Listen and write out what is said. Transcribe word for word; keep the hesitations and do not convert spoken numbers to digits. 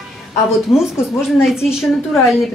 А вот мускус можно найти еще натуральный.